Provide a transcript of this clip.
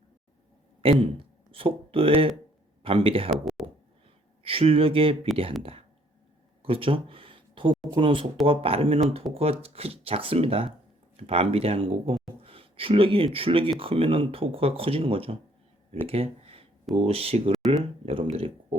N 속도에 반비례하고 출력에 비례한다. 그렇죠? 토크는 속도가 빠르면은 토크가 작습니다. 반비례하는 거고 출력이 크면은 토크가 커지는 거죠. 이렇게 요 식을 여러분들이 꼭.